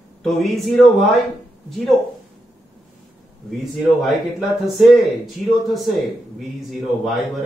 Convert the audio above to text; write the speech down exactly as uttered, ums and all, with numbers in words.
તો V zero Y zero, V zero Y કેટલા થશે? ઝીરો થશે. વી ઝીરો વાય.